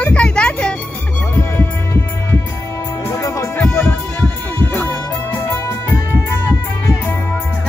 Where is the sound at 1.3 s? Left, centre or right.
Left.